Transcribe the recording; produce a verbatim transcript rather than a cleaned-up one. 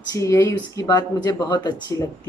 अच्छी, यही उसकी बात मुझे बहुत अच्छी लगती।